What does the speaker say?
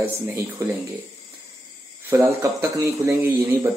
नहीं खुलेंगे। फिलहाल कब तक नहीं खुलेंगे ये नहीं।